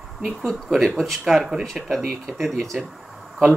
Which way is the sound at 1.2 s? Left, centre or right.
Centre.